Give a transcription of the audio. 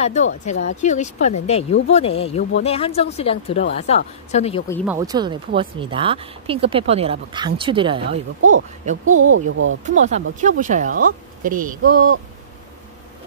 도 제가 키우고 싶었는데 요번에 한정수량 들어와서 저는 요거 25,000원에 품었습니다. 핑크 페퍼는 여러분 강추드려요. 이거 꼭 요거 품어서 한번 키워보셔요. 그리고.